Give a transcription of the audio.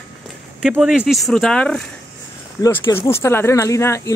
Que podéis disfrutar los que os gusta la adrenalina y